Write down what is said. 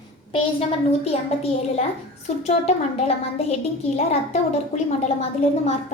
Page number 187இல் சுற்றோட்ட மண்டலம் அந்த heading கீழே ரத்த உடற்குழி மண்டலம் அதிலிருந்து மார்க்.